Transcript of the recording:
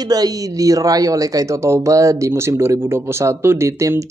Diraih oleh Kaito Toba di musim 2021 di tim